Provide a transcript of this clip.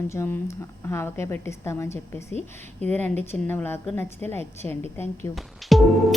కొంచెం ఆవకాయ పెట్టిస్తామని చెప్పేసి. ఇదేనండి చిన్న వ్లాగ్. నచ్చితే లైక్ చేయండి. Thank you.